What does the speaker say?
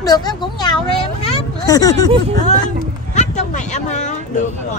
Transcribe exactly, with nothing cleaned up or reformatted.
Được em cũng nhào ra em hát nữa. Hát cho mẹ mà. Được.